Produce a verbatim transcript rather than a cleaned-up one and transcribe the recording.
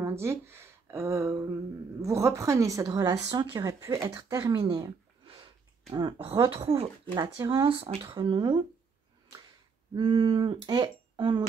On dit, euh, vous reprenez cette relation qui aurait pu être terminée. On retrouve l'attirance entre nous et on nous